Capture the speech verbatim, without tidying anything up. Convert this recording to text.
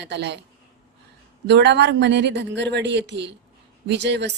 आला आहे. दोडामार्ग मनेरी धनगरवाडी येथील विजय वस.